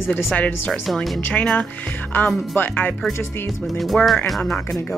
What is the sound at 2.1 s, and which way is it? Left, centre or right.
Speech, left.